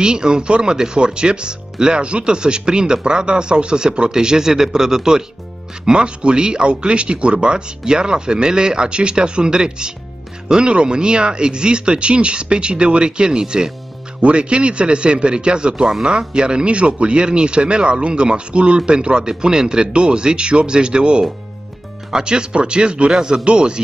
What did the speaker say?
În formă de forceps, le ajută să-și prindă prada sau să se protejeze de prădători. Masculii au cleștii curbați, iar la femele aceștia sunt drepți. În România există 5 specii de urechelnițe. Urechelnițele se împerechează toamna, iar în mijlocul iernii femela alungă masculul pentru a depune între 20 și 80 de ouă. Acest proces durează 2 zile.